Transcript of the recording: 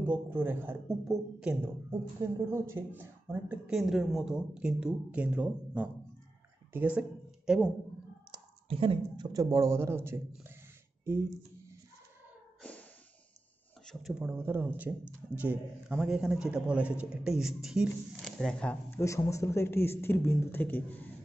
বক্ররেখার উপকেন্দ্র। উপকেন্দ্রটা হচ্ছে অনেকটা কেন্দ্রের মতো, কিন্তু কেন্দ্র নয়, ঠিক আছে? এবং এখানে সবচেয়ে বড় কথাটা হচ্ছে, যে আমাকে এখানে যেটা বলা এসেছে, একটা স্থির রেখা ওই সমস্ত একটি স্থির বিন্দু থেকে।